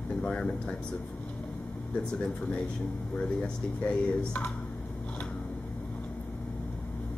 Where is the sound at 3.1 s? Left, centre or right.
Centre.